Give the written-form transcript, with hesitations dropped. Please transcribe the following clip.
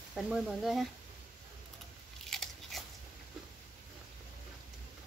Mình mời mọi người ha.